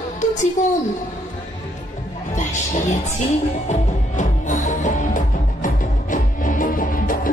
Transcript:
জীবন পাশেই আছে মা।